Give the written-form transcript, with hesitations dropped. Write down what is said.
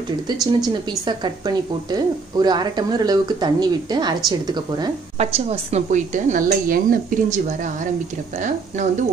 எடுத்து சின்ன சின்ன பீஸாக கட் பண்ணி போட்டு ஒரு அரை டம்ளர் அளவுக்கு தண்ணி விட்டு அரைச்சி எடுத்துக்க போகிறேன். பச்சை வாசனை போயிட்டு நல்லா எண்ணெய் பிரிஞ்சு வர ஆரம்பிக்கிறப்ப நான் வந்து